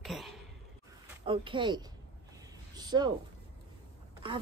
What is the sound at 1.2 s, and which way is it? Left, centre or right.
A woman's voice, centre.